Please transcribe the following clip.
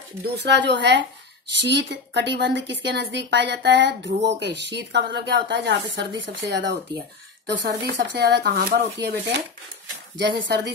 दूसरा जो है शीत कटिबंध किसके नजदीक पाया जाता है? ध्रुवों के। शीत का मतलब क्या होता है? जहां पे सर्दी सबसे ज्यादा होती है। तो सर्दी सबसे ज्यादा कहां पर होती है बेटे? जैसे सर्दी।